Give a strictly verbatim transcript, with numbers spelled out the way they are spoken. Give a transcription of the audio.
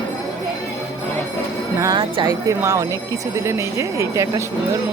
না চাইতে মা অনেক কিছু দিলেন। এই যে এইটা একটা সুন্দর।